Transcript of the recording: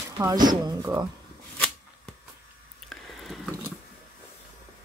ajungă.